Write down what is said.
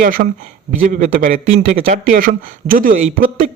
আসন, বিজেপি পেতে পারে 3 থেকে 4টি আসন। যদিও এই প্রত্যেক